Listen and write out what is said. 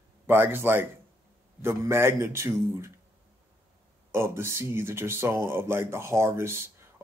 But I guess like the magnitude of the seeds that you're sowing, of like the harvest.